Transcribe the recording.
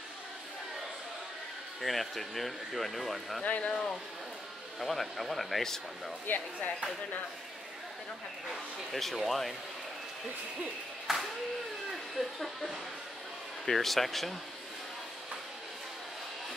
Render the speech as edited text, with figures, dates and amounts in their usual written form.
You're gonna have to do a new one, huh? I know. I want a nice one though. Yeah, exactly. They're not. They don't have the right shape. There's your wine. Beer section.